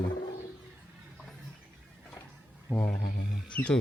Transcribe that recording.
와, 진짜.